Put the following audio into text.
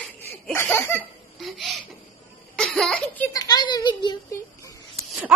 Kita ka sa video.